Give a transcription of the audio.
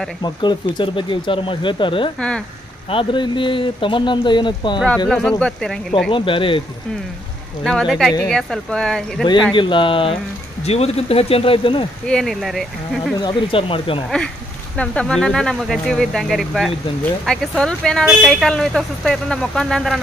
ಮಕ್ಕಳ ಫ್ಯೂಚರ್ ಬಗ್ಗೆ ವಿಚಾರ ಮಾಡಿ ಹೇಳ್ತಾರೆ. ಆದ್ರೆ ಇಲ್ಲಿ ತಮನ್ನಂದ ಏನಪ್ಪ ಪ್ರಾಬ್ಲಮ್ ಗೊತ್ತಿರಂಗಿಲ್ಲ, ಪ್ರಾಬ್ಲಮ್ ಬೇರೆ ಐತಿ. ನಾವ್ ಅದಕ್ಕೆ ಆಕಿಗೆ ಸ್ವಲ್ಪ ಬೈಯಂಗಿಲ್ಲ. ಜೀವದಕ್ಕಿಂತ ಹೆಚ್ಚು ಏನಾರ ಐತೇನ? ಏನಿಲ್ಲ ರೀ. ಅದು ವಿಚಾರ ಮಾಡ್ತೇವೆ ನಾವು. ನಮ್ಮ ತಮ್ಮನ ನಮಗ ಜೀವ ಇದ್ದಂಗ ರೀ. ಇದ್ದಂಗೆ. ಆಕೆ ಸ್ವಲ್ಪ ಏನಾದ್ರೂ ಕೈ ಕಾಲು ನೋಯ್ತಾವ, ಸುಸ್ತಾಯ್ತಂದ ಮಕ್ಕೊಂದಂದ್ರ.